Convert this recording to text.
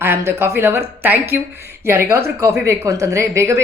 I am the coffee lover. Thank you. ಯಾರಿಗಾದ್ರೂ coffee ಬೇಕು ಅಂತಂದರೆ ಬೇಗ ಬೇಗ.